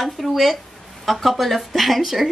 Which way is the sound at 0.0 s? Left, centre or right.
Centre.